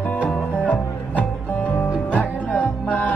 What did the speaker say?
Packing up my